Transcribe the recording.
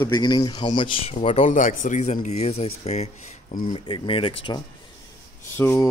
The beginning, how much, what all the accessories and gears I made extra. So.